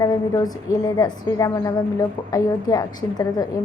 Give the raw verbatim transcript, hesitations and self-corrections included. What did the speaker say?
నవమి రోజు లేదా శ్రీరామనవమిలోపు అయోధ్య అక్షింతలతో.